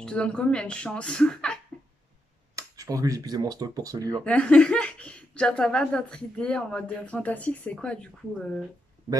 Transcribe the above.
Je te donne combien de chances? Je pense que j'ai épuisé mon stock pour celui-là. Genre, t'as pas d'autre idée en mode fantastique, c'est quoi du coup?